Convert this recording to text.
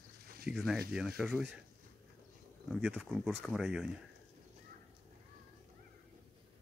Фиг знает, где я нахожусь, но где-то в Кунгурском районе.